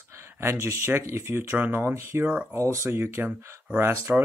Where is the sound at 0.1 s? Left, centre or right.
Right.